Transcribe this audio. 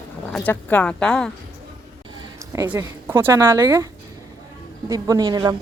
আর যা কাঁটা, এই যে খোঁচা না লেগে দিব্য নিয়ে নিলাম।